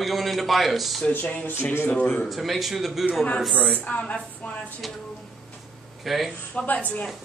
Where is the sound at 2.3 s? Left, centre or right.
Centre.